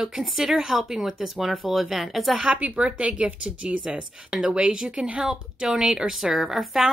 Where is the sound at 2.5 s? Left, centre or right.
Right.